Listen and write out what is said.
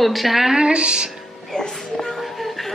Josh. It's not.